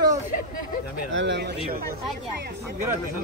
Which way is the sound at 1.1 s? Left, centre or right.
Right.